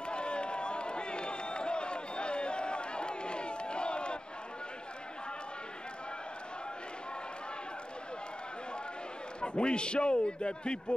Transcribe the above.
We showed that people